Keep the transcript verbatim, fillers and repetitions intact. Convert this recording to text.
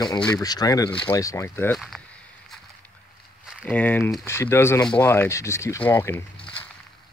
Don't want to leave her stranded in a place like that. And she doesn't oblige. She just keeps walking.